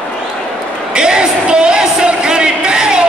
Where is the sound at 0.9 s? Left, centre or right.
Right.